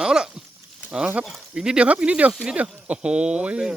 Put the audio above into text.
เอาละ เอาละครับ อีกนิดเดียวครับ อีกนิดเดียว อีกนิดเดียว โอ้โห